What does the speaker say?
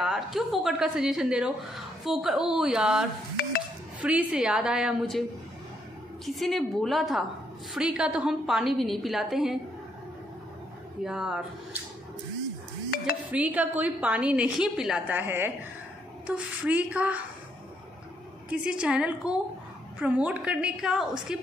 यार क्यों फोकट का सजेशन दे रहे हो? फोकट, ओ यार फ्री से याद आया मुझे, किसी ने बोला था फ्री का तो हम पानी भी नहीं पिलाते हैं। यार जब फ्री का कोई पानी नहीं पिलाता है तो फ्री का किसी चैनल को प्रमोट करने का उसके।